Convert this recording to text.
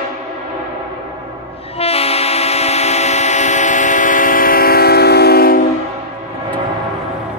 (no speech)